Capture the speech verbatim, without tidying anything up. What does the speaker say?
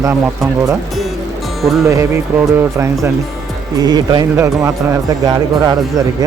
మొత్తం కూడా full heavy crowd trains అండి. ఈ ట్రైన్లోకి మాత్రం వెళ్తే గాలి కూడా ఆడదు సరిగ్గా.